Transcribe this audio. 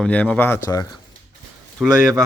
Zapomniałem o wahaczach. Tu leję.